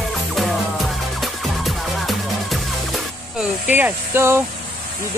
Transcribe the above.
Okay guys, so.